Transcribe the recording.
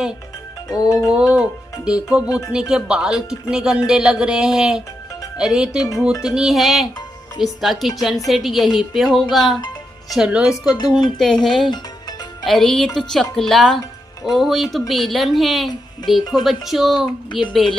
ओहो देखो भूतनी के बाल कितने गंदे लग रहे हैं। अरे ये तो भूतनी है, इसका किचन सेट यहीं पे होगा, चलो इसको ढूंढते हैं। अरे ये तो चकला, ओहो ये तो बेलन है। देखो बच्चों ये बेलन।